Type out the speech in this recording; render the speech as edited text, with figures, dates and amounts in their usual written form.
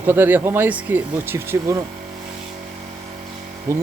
Bu kadar yapamayız ki bu çiftçi bunu.